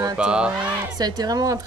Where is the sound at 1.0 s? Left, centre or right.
Right.